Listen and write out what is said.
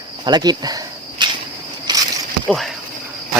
ภารกิจ โอ้ย